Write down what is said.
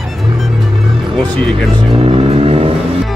And we'll see you again soon.